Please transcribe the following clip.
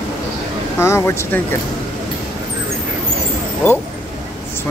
Huh? What you thinking? Oh.